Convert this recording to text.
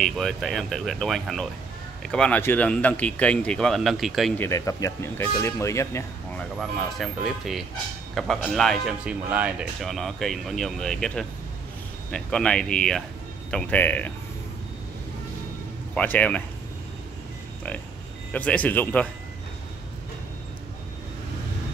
Của tại em tại huyện Đông Anh, Hà Nội. Các bác nào chưa đăng ký kênh thì các bác ấn đăng ký kênh thì để cập nhật những cái clip mới nhất nhé. Hoặc là các bác nào xem clip thì các bác ấn like cho em xin một like để cho nó kênh có nhiều người biết hơn. Đấy, con này thì tổng thể khóa cho em này. Đấy, rất dễ sử dụng thôi.